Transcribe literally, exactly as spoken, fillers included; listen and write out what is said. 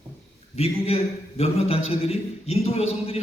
미국의 몇몇 단체들이 인도 여성들이.